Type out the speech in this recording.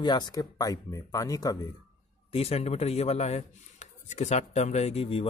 व्यास के पाइप में पानी का वेग 30 सेंटीमीटर ये वाला है, इसके साथ टर्म रहेगी v1।